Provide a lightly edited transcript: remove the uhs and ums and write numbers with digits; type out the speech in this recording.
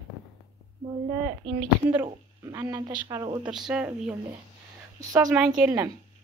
Bo'ldi, endi kimdir mendan tashqari o'tirsa yo'lda. Ustoz, men keldim.